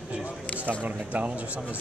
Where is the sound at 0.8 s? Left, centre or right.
Right.